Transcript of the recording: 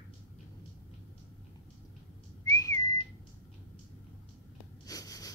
(no speech)